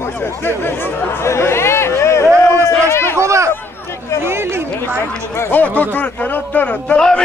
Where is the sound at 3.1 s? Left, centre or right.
Right.